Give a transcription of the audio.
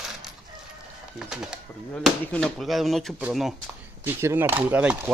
Sí, porque yo les dije una pulgada, un 8, pero no. Tiene que ser una pulgada y